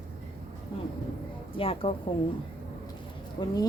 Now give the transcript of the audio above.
ย่าก็คง วันนี้